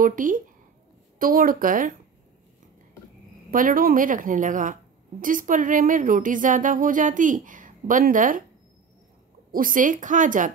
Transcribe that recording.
रोटी तोड़कर पलड़ों में रखने लगा। जिस पलड़े में रोटी ज्यादा हो जाती, बंदर उसे खा जाता।